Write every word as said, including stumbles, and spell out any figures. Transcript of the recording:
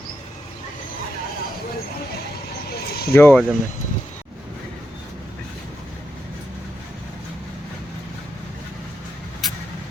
જોવો તમે.